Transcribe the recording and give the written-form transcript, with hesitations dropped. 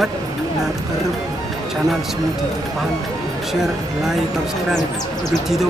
ለትቀርብ ቻናል ስሙቲ ትትበሀል። ሼር፣ ላይክ፣ ሰብስክራይብ እግል ቲደው።